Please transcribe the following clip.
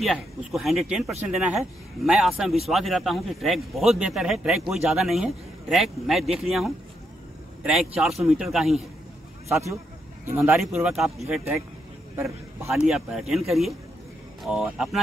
दिया है उसको 110% देना है। मैं आशा में विश्वास दिलाता हूं कि ट्रैक बहुत बेहतर है, ट्रैक कोई ज़्यादा नहीं है, ट्रैक मैं देख लिया हूं, ट्रैक 400 मीटर का ही है। साथियों, ईमानदारी पूर्वक आप जो है ट्रैक पर बहाली आप अटेंड करिए और अपना।